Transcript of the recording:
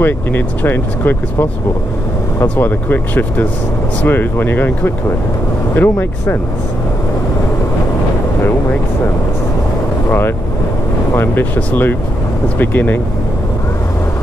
Quick, you need to change as quick as possible. That's why the quick shift is smooth when you're going quick quick. It all makes sense. It all makes sense. Right, my ambitious loop is beginning.